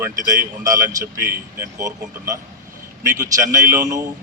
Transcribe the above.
వంటిదై ఉండాలని చెప్పి నేను కోరుకుంటున్నా. మీకు చెన్నైలోనూ